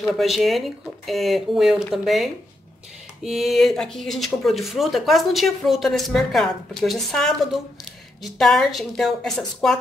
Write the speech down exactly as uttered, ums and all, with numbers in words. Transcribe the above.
Papel higiênico, é um euro também. E aqui que a gente comprou de fruta, quase não tinha fruta nesse mercado, porque hoje é sábado, de tarde, então essas quatro.